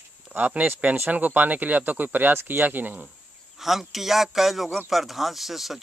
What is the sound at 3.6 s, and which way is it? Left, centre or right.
Speech, centre.